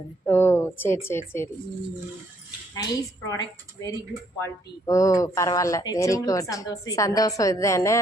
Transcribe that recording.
ஓ, சரி சரி சரி. Nice product, very good quality. ஓ, பரவாயில்ல, வெரி குட். சந்தோஷம். சந்தோஷம் இதுதானே.